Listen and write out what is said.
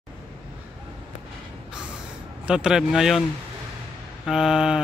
Ito Treb ngayon.